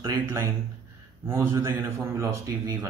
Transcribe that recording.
Straight line moves with a uniform velocity v1.